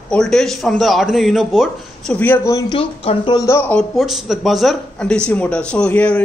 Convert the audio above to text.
Voltage from the Arduino Uno board. So we are going to control the outputs, the buzzer and DC motor. So here